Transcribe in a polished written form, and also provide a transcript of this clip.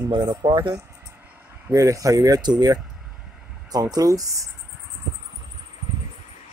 Mile and a quarter, where the highway to where concludes.